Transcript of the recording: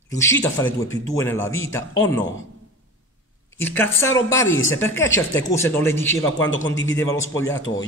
Riuscite a fare 2 più 2 nella vita o no? Il cazzaro barese perché certe cose non le diceva quando condivideva lo spogliatoio?